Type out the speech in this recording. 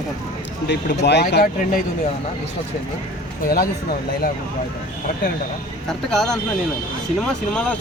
అంటే ఇప్పుడు boycott trend అవుతుంది కదన్న, విశ్వక్సేన్. సో ఎలా చూస్తున్నారు లైలా బాయ్కాట్? కరెక్టే అంటారా? కరెక్ట్ కాదంటున్నా నేను. సినిమా సినిమాలో.